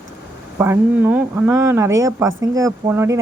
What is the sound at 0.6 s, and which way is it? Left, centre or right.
Speech, centre.